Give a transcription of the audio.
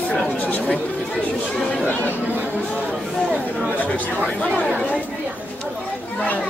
Non si aspetta che pesce sono.